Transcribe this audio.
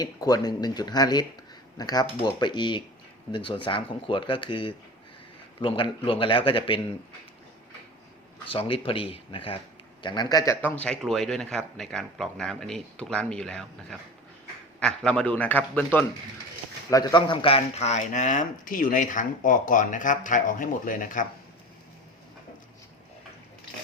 ขวดหนึ่ง1.5 ลิตรนะครับ บวกไปอีก1ส่วน3ของขวดก็คือ รวมกันแล้วก็จะเป็น 2 ลิตรพอดีนะครับ จากนั้นก็จะต้องใช้กลวยด้วยนะครับ ในการกรอกน้ำอันนี้ทุกร้านมีอยู่แล้วนะครับ อ่ะเรามาดูนะครับ เบื้องต้น เราจะต้องทำการถ่ายน้ำที่อยู่ในถังออกก่อนนะครับ ถ่ายออกให้หมดเลยนะครับ